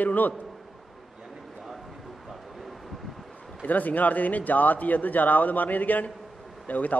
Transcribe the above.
තේරුණොත් කියන්නේ ජාති දුක්ඛ. එතන සිංහල අර්ථය දෙන්නේ ජාතියද ජරාවද මරණයද කියලානේ. දැන් ඔකේ.